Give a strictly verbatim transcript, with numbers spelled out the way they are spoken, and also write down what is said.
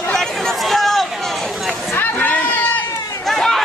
Let's go!